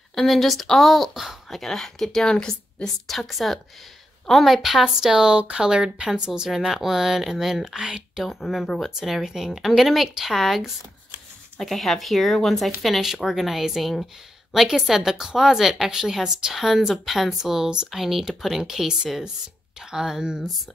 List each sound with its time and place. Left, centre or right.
0.1 s speech: centre
1.6 s speech: centre
5.1 s a woman's voice: centre
8.5 s a woman's voice: centre